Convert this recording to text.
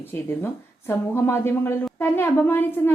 ചെയ്തിരുന്നു. സമൂഹ മാധ്യമങ്ങളിൽ തന്നെ അപമാനിച്ചെന്ന.